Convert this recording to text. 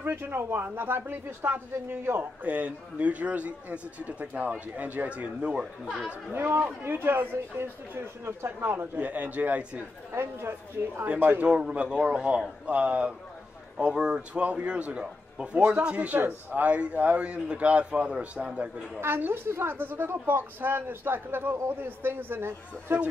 Original one that I believe you started in New York. In New Jersey Institute of Technology, NJIT, in Newark, New Jersey. Yeah. New Jersey Institution of Technology. Yeah, NJIT. NJIT. In my dorm room at Laurel Hall, over 12 years ago. Before the t-shirts, I am the godfather of sound videography. And this is like, there's a little box here, and it's like a little, all these things in it. So